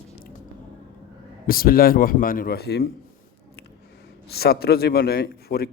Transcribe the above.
বিসমিল্লাহির রহমানির রহিম। ছাত্র জীবনে।